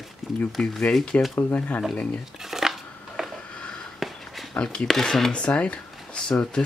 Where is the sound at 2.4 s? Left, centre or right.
Centre.